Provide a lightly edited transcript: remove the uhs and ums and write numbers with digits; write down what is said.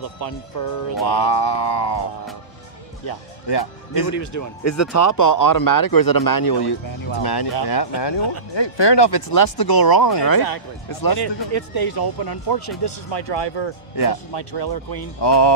The fun fur. Wow. Yeah. Yeah. Knew what he was doing. Is the top automatic or is it a manual? No, it's manual. It's manual. Yeah, manual. Hey, fair enough. It's less to go wrong, right? Exactly. It's less to go. It stays open. Unfortunately, this is my driver. Yeah. This is my trailer queen. Oh.